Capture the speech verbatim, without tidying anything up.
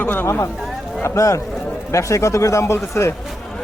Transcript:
আপনার ব্যবসায়ী কত করে দাম বলতেছে?